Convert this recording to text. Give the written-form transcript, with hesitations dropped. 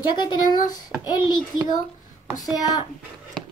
Ya que tenemos el líquido, o sea,